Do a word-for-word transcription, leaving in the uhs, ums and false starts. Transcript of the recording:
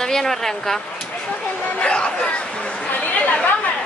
Todavía no arranca.